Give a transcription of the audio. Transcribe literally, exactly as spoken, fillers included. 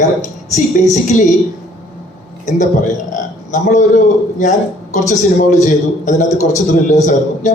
C, basically എന്താ പറയുക, നമ്മളൊരു ഞാൻ കുറച്ച് സിനിമകൾ ചെയ്തു, അതിനകത്ത് കുറച്ച് ത്രില്ലേഴ്സ് ആയിരുന്നു. ഞാൻ.